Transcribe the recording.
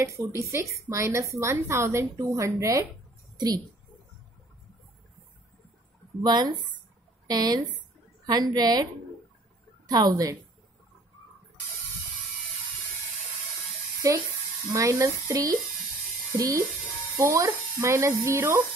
46 minus 1203. Ones, tens, hundred, thousand. 6 minus 3, 3, 4 minus 0,